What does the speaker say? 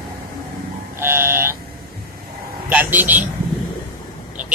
Ganti nih. Oke.